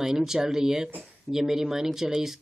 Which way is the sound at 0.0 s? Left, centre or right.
Centre.